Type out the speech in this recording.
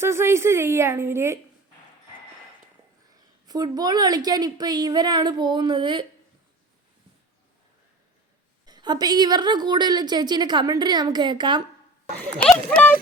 Exercise ചെയ്യാണ് ഇവര്. Football കളിക്കാൻ ഇപ്പം ഇവരാണ് പോകുന്നത്. അപ്പം ഇവരുടെ കൂടെയുള്ള ചേച്ചീന്റെ കമൻട്രി നമുക്ക് കേൾക്കാം.